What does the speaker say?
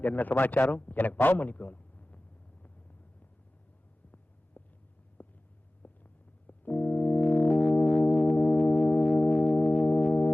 என்ன சமாச்சாரம்? எனக்கு பாவம் மன்னிப்பு வேணும்.